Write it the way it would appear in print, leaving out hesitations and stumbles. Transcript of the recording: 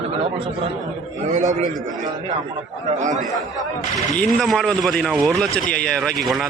இந்த மாடு வந்து பார்த்தீங்கன்னா 1,05,000 ரூபாய்க்கு கொண்டாந்து.